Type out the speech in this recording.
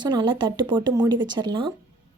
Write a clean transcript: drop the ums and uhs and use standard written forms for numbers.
நல்லா தட்டு போட்டு மூடி வச்சிடலாம்.